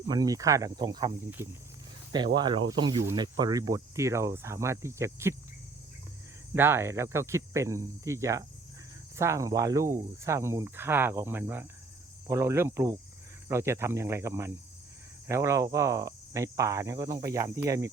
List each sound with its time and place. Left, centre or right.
0.1 s speech: centre
6.5 s speech: centre